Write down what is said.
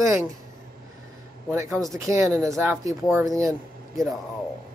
Thing when it comes to canning is after you pour everything in, get a